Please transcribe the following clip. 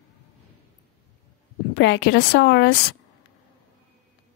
Brachiosaurus.